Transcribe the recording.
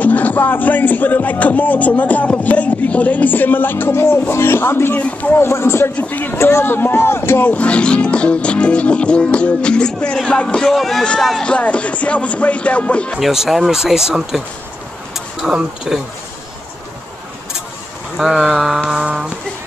Five flames spitting like Komodo. No time for fake people, they be simming like Kimura. I'm the Emperor in search of Theodora. My heart go. Hispanic like Dora when shots blast. See, I was raised that way. Yo, Sammy, say something. Something.